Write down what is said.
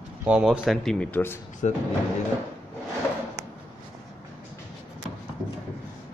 Form of centimetres. Sir लीजिएगा।